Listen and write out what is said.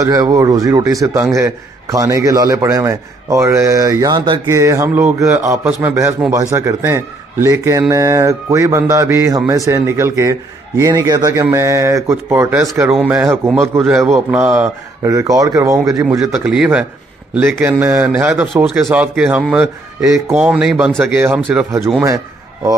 जो है वो रोज़ी रोटी से तंग है, खाने के लाले पड़े हुए हैं और यहाँ तक कि हम लोग आपस में बहस मुबाहिसा करते हैं, लेकिन कोई बंदा भी हमें से निकल के ये नहीं कहता कि मैं कुछ प्रोटेस्ट करूँ, मैं हुकूमत को जो है वो अपना रिकॉर्ड करवाऊँ कि जी मुझे तकलीफ़ है। लेकिन नहायत अफसोस के साथ कि हम एक कौम नहीं बन सके, हम सिर्फ हजूम हैं। और।